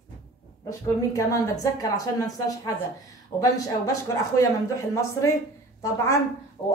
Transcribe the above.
بشكر مين كمان بتذكر عشان ما انساش حدا، وبشكر أخويا ممدوح المصري طبعا.